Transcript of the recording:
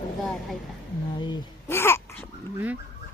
गार आहे का? नाही. हम्म?